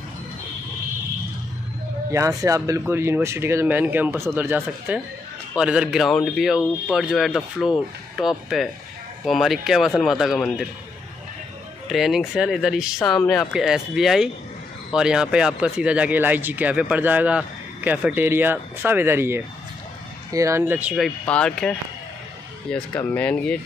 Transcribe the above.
यहाँ से आप बिल्कुल यूनिवर्सिटी का जो मेन कैंपस है उधर जा सकते हैं। और इधर ग्राउंड भी है, ऊपर जो है the floor top पे वो हमारी कैमासन माता का मंदिर, ट्रेनिंग सेल इधर ही सामने आपके SBI, और यहाँ पे आपका सीधा जाके इलायची कैफ़े पड़ जाएगा, कैफेटेरिया सब इधर ही है। ये रानी लक्ष्मीबाई पार्क है, ये इसका मेन गेट।